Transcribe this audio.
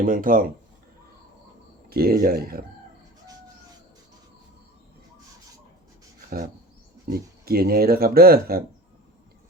เมืองทอง เก๋ใหญ่ครับ ครับ นี่เก๋ใหญ่เด้อครับเด้อครับ